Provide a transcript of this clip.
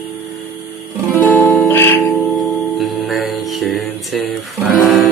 ในคืนที่ฟ้า